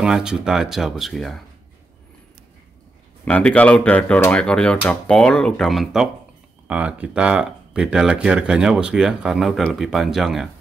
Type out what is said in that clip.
Juta aja bosku ya. Nanti kalau udah dorong ekornya udah pol, udah mentok, kita beda lagi harganya bosku ya, karena udah lebih panjang ya.